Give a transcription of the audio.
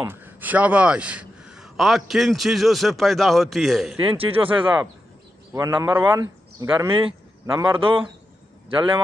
शाबाश। आग किन चीजों से पैदा होती है? तीन चीज़ों से साहब। वो नंबर 1 गर्मी, नंबर 2 जलने।